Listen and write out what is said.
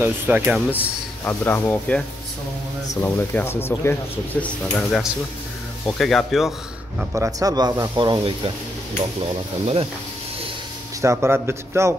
Usta akamiz Abdurahmon aka. Assalomu alaykum. Assalomu alaykum, yaxshimisiz aka? Yaxshimisiz? Vaziyat yaxshimi? Aka, gap yo'q. Apparat sal bag'dan qorong'i ekan. Bundoq qilib olarkan mana. Ikkita apparat bitibdi.